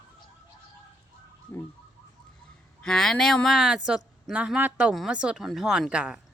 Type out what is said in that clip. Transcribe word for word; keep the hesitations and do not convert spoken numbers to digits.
อืม หาแนวมาสดเนาะมาต้มมาสดร้อนๆกะ